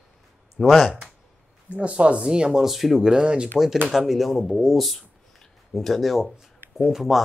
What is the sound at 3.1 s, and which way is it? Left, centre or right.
Speech, centre.